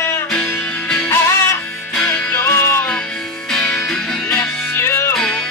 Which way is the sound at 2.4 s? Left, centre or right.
Left.